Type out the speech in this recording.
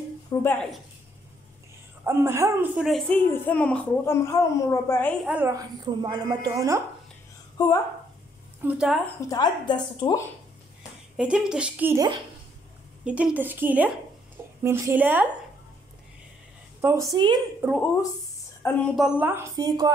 رباعي. أما الهرم الثلاثي يسمى مخروط. أما الهرم الرباعي أنا راح أحكي لكم معلومات عنه، هو متعدد السطوح، يتم تشكيله من خلال توصيل رؤوس المضلع في.